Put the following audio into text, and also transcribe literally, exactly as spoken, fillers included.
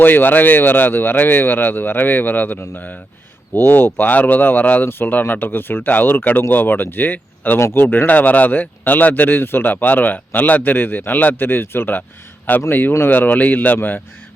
போய் வரவே வராது, வரவே வராது, வரவே வராதுன்னு. ஓ, பார்வை தான் வராதுன்னு சொல்கிறான் நாட்டிருக்குன்னு சொல்லிட்டு அவர் கடுங்கோபம் அடைஞ்சு அதை கூப்பிட்டு, என்னடா வராது, நல்லா தெரியுதுன்னு சொல்கிறா, பார்வை நல்லா தெரியுது, நல்லா தெரியுதுன்னு சொல்கிறா அப்படின்னு இவனு வேறு வழி இல்லாமல்.